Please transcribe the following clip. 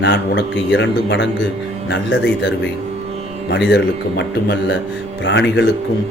நான் உனக்கு 2 மடங்கு நல்லதை தருவேன். மனிதர்களுக்கு மட்டுமல்ல, பிராணிகளுக்கும்.